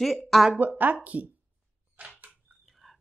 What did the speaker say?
De água aqui.